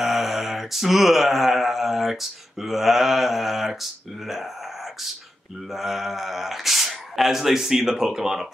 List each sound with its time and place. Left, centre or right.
0.0 s mantra: centre
2.6 s speech: centre
5.7 s speech: centre